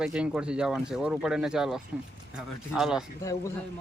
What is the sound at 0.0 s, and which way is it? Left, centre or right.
Speech, centre.